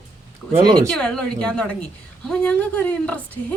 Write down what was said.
ചെടിക്ക് വെള്ളം ഒഴിക്കാൻ തുടങ്ങി. അപ്പൊ ഞങ്ങൾക്കൊരു ഇൻട്രസ്റ്റ്.